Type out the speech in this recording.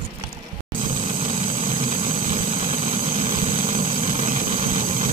(no speech)